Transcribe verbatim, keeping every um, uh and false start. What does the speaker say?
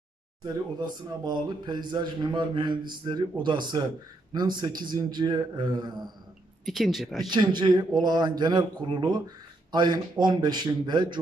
Odası'na bağlı Peyzaj Mimar Mühendisleri Odası'nın sekizinci e, İkinci başkan. ikinci olağan genel kurulu ayın on beşinde.